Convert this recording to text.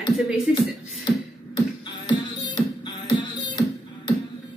Back to basic steps.